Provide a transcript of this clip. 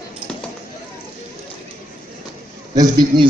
Nezbytní.